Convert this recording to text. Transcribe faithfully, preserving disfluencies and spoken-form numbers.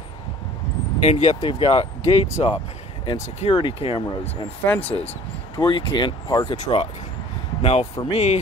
And yet they've got gates up and security cameras and fences to where you can't park a truck. Now for me,